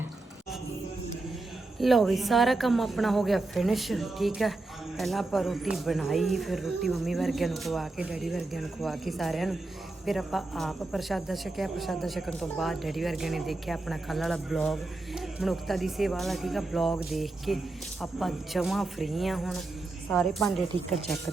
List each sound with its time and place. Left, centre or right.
1.8 s a woman's voice: centre